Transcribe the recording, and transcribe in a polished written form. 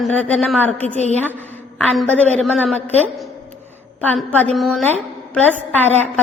തന്നെ മാർക്ക് ചെയ്യുക. 50 വരുമ്പോൾ നമുക്ക് 13 പ്ലസ് അര.